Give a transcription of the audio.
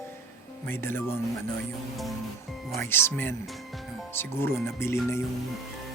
May dalawang ano, yung wise men. No? Siguro nabili na yung